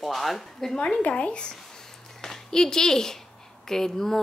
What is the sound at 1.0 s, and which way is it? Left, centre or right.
A woman's voice, left.